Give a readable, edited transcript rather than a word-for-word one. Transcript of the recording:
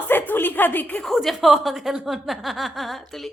সে তুলিকা দিকে খুঁজে পাওয়া গেল না। তুলিকা।